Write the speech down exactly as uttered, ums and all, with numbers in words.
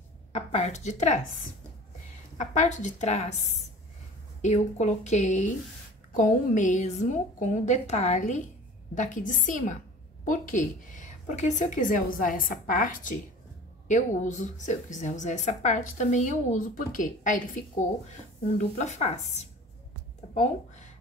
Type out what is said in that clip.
A parte de trás. A parte de trás, eu coloquei com o mesmo, com o detalhe daqui de cima. Por quê? Porque se eu quiser usar essa parte, eu uso. Se eu quiser usar essa parte, também eu uso, porque aí ele ficou um dupla face, tá bom?